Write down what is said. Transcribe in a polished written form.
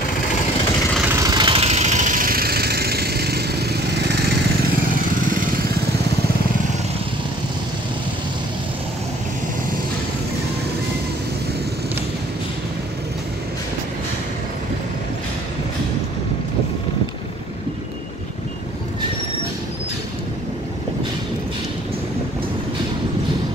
(no speech)